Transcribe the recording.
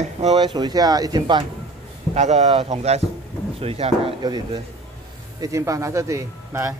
微微数一下，1斤半，拿个桶子来数一下，看有几只？1斤半，来这里来。